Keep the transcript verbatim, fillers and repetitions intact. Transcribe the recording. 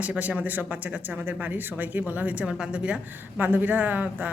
আশেপাশে আমাদের সব বাচ্চা কাচ্চা, আমাদের বাড়ির সবাইকেই বলা হয়েছে, আমার বান্ধবীরা বান্ধবীরা। তা।